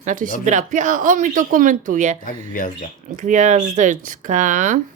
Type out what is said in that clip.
Znaczy się drapie, a on mi to komentuje. Tak, gwiazda. Gwiazdeczka.